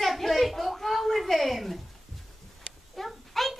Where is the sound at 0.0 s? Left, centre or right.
Centre.